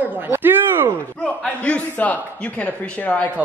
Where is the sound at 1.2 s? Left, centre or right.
Left.